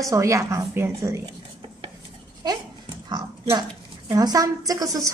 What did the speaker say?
手压旁边这里，哎，好了，然后上这个是。